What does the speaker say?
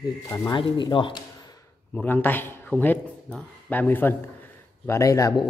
Thoải mái quý vị đo một găng tay không hết đó, 30 phân. Và đây là bộ.